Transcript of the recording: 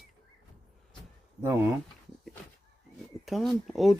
Tamam. Tamam. O.